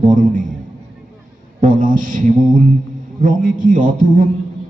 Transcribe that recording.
বরণে। পলাশ শিমুল রঙে কি অতুল।